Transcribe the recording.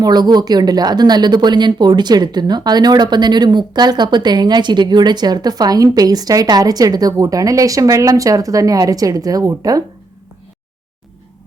മുളകും ഒക്കെ ഉണ്ടല്ലോ, അത് നല്ലതുപോലെ ഞാൻ പൊടിച്ചെടുത്തുന്നു. അതിനോടൊപ്പം തന്നെ ഒരു 3/4 കപ്പ് തേങ്ങ ചിരകിയൂടെ ചേർത്ത് ഫൈൻ പേസ്റ്റായിട്ട് അരച്ചെടുത്ത കൂട്ടാണ്. ലേശം വെള്ളം ചേർത്ത് തന്നെ അരച്ചെടുത്ത കൂട്ട്.